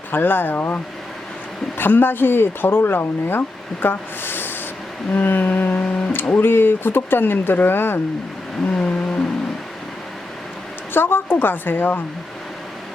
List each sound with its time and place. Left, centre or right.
0.1 s speech: left
1.8 s speech: left
5.5 s a sound: left
6.4 s speech: left
8.7 s vehicle: centre
10.9 s speech: left